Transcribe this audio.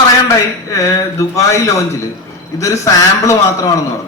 പറയണ്ടായി, Dubai ലോഞ്ചിൽ ഇതൊരു sample മാത്രമാണെന്ന് പറഞ്ഞു.